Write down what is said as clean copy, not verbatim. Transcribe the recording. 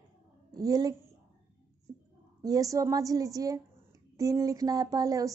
ये समझ लीजिए, 3 लिखना है पहले।